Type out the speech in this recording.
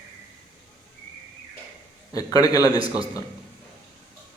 ఎక్కడికి వెళ్ళి తీసుకొస్తారు?